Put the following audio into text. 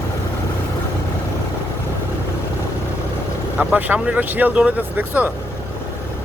আব্বা, সামনে একটা শিয়াল দৌড়াইতেছে, দেখছো?